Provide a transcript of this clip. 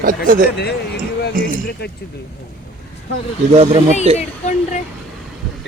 ಕಚ್ಚದೆ. ಇದಾದ್ರೆ ಮೊಟ್ಟೆ. ಹಿಡ್ಕೊಂಡ್ರೆ.